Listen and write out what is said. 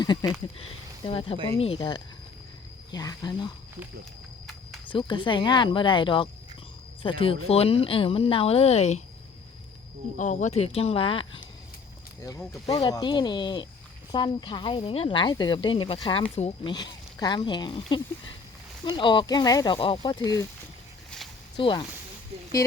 แต่ว่าถ้าบ่มีก็อยากแล้วเนาะ สุกก็ใช้งานบ่ได้ดอก สะถืกฝน เออ มันเน่าเลย มันออกบ่ถืกจังหวะ เดี๋ยวมันก็ไป ปกตินี่สั่นขายได้เงินหลายเติบเด้นี่ บักขามสุกนี่ ขามแห้ง มันออกจั่งใดดอก ออกบ่ถืกช่วง